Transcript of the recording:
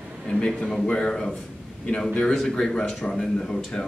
And make them aware of, you know, there is a great restaurant in the hotel.